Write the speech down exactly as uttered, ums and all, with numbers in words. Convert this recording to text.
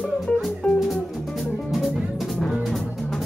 (no speech)